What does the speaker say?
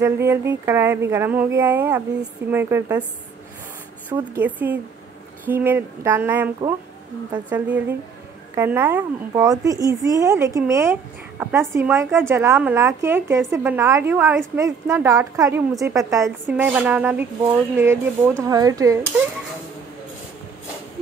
जल्दी जल्दी कढ़ाई भी गर्म हो गया है। अभी सीमई को बस सूद गैसी घी में डालना है हमको, बस जल्दी जल्दी करना है। बहुत ही इजी है, लेकिन मैं अपना सीमई का जला मला के कैसे बना रही हूँ और इसमें इतना डांट खा रही हूँ मुझे पता है। सीमई बनाना भी बहुत मेरे लिए बहुत हर्ट है।